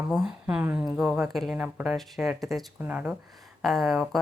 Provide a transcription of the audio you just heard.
గోవాకి వెళ్ళినప్పుడు ఆ షర్ట్ తెచ్చుకున్నాడు. ఒక.